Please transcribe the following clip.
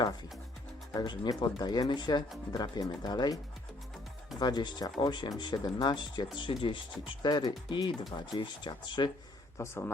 Trafi. Także nie poddajemy się, drapiemy dalej. 28, 17, 34 i 23 to są